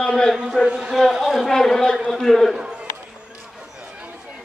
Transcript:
Aanmerking komt. Dus alles behalve lekker natuurlijk.